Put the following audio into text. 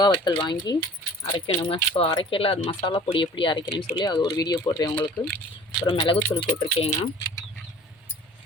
வத்தல் வாங்கி அரைக்கணுங்க. ஸோ அரைக்கல, அது மசாலா பொடி எப்படி அரைக்கிறேன்னு சொல்லி அது ஒரு வீடியோ போடுறேன் உங்களுக்கு. அப்புறம் மிளகுத்தூள் போட்டிருக்கேங்க.